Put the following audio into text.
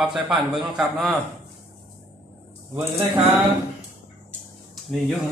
สายพานเบิ่งเนาะครับเนาะ เบิ่งกันเลยครับ นี่อยู่ข้าง